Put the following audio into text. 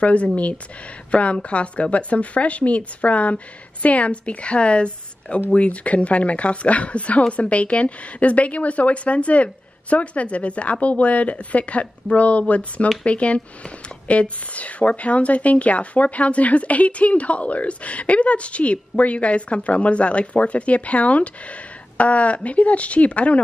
Frozen meats from Costco, but some fresh meats from Sam's because we couldn't find them at Costco. So some bacon. This bacon was so expensive. So expensive. It's the Applewood thick cut roll wood smoked bacon. It's 4 pounds, I think. Yeah, 4 pounds, and it was $18. Maybe that's cheap where you guys come from. What is that, like $4.50 a pound? Maybe that's cheap. I don't know.